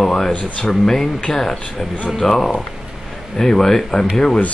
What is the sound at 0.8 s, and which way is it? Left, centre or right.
Speech, centre.